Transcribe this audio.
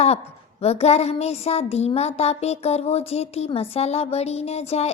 વઘાર હંમેશા ધીમા તાપે કરવો, જેથી મસાલા બળી ન જાય.